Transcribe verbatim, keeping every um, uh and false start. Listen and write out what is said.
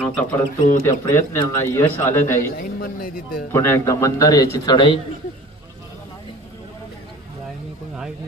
होता, परंतु त्या प्रयत्नांना यश आलं नाही. लाईन मन नाही तिथं. पुन्हा एकदा मंदार याची चढाई. लाईन कोण आहे.